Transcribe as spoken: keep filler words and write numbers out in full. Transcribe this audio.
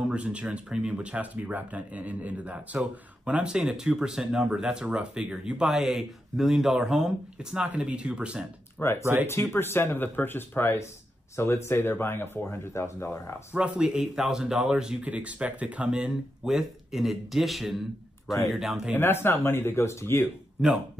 Homeowner's insurance premium, which has to be wrapped in, in, into that. So when I'm saying a two percent number, that's a rough figure. You buy a million dollar home, it's not gonna be two percent. Right, so two percent of the purchase price. So let's say they're buying a four hundred thousand dollar house. Roughly eight thousand dollars you could expect to come in with in addition right. to your down payment. And that's not money that goes to you. No.